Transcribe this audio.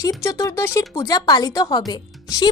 শিব চতুর্দশীর পূজা পালিত হবে। শিব।